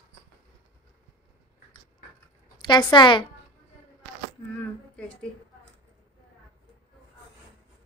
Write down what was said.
कैसा है? टेस्टी।